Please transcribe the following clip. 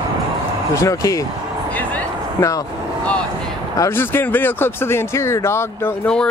There's no key. Is it? No. Oh, damn. I was just getting video clips of the interior, dog. Don't worry.